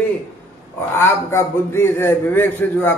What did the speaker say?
और आपका बुद्धि से विवेक से जो आप।